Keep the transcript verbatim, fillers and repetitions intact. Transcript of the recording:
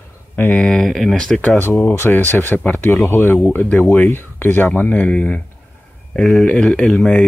Eh, en este caso se, se, se partió el ojo de, de buey, que llaman el, el, el, el